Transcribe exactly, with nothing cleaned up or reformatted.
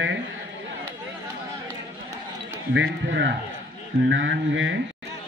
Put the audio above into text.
வெண்புறா நான்கு.